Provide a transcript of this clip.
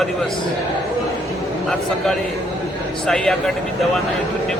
दिवस आज सकाळी साई अकॅडमी दवाना येथून.